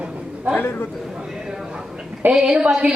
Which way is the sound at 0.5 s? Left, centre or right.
Left.